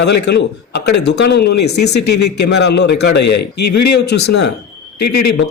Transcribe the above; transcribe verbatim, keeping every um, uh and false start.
కదలికలు అక్కడి దుకాణంలోని సీసీటీవీ కెమెరాల్లో రికార్డయ్యాయి. ఈ వీడియో చూసిన టీటీడీ.